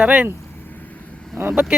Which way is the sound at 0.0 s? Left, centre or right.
Centre.